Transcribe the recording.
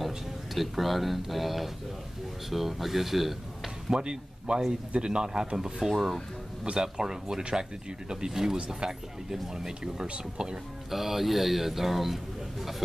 Take pride in. So I guess, yeah. Why did it not happen before? Was that part of what attracted you to WVU, was the fact that they did want to make you a versatile player? Yeah. I feel